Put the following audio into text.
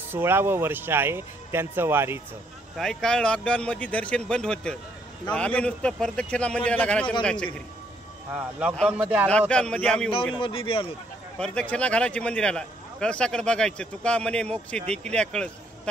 16वं वर्ष आहे त्यांचं वारीचं. काही काळ लॉकडाऊन मध्ये दर्शन बंद होतं, आम्ही नुसतं प्रदक्षिणा मंदिराला घालायचं जायचं घरी. हा, लॉकडाऊन मध्ये आला होता. लॉकडाऊन मध्ये आम्ही येऊन गेलो. मध्ये बी आलो. प्रदक्षिणा घालायची मंदिराला, कळसाकडे बघायचं, तुका म्हणे मोक्षे देखिल्या कळस.